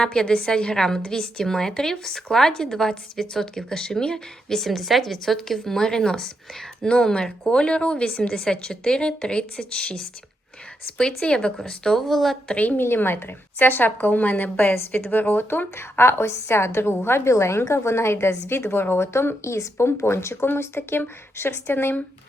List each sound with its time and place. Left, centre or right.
0.0 s a woman's voice: centre
12.5 s a woman's voice: left
12.8 s a woman's voice: left
19.5 s a woman's voice: left
20.5 s a woman's voice: left